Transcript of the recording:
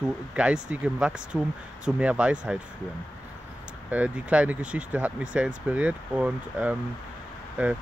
Zu geistigem Wachstum, zu mehr Weisheit führen. Die kleine Geschichte hat mich sehr inspiriert und